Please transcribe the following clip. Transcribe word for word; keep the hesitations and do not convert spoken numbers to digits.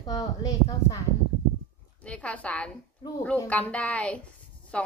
ก็เลขข้าวสาร เลขข้าวสาร ลูก ลูกกำได้